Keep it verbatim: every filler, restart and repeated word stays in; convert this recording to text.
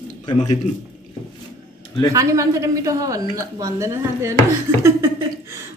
खै म खिच्नु। ले। खाने मान्छेले मिठो छ भन्न भन्दैन साथीहरू।